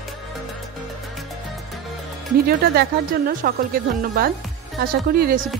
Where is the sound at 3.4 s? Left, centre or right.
Right.